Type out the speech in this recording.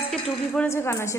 আজকে টুপি পরেছে কেন?